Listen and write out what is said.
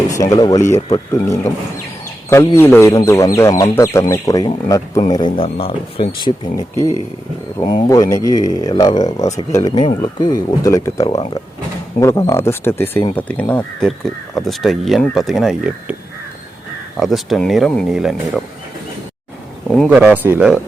விஷயங்களை வழி ஏற்பட்டு நீங்கும். கல்வியில் இருந்து வந்த மந்தத்தன்மை குறையும். நட்பு நிறைந்த நாள். ஃப்ரெண்ட்ஷிப் இன்றைக்கி ரொம்ப எல்லா வசதிகளுமே உங்களுக்கு ஒத்துழைப்பு தருவாங்க. உங்களுக்கான அதிர்ஷ்ட திசைன்னு பார்த்தீங்கன்னா தெற்கு. அதிர்ஷ்ட எண் பார்த்தீங்கன்னா 8. அதிர்ஷ்ட நிறம் நீல நிறம். உங்கள் ராசியில்